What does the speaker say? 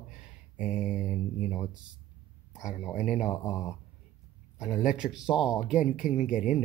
And, you know, it's, I don't know. And then an electric saw, again, you can't even get in.